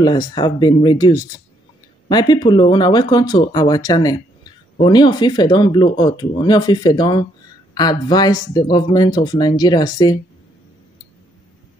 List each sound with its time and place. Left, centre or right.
0.3 s speech: centre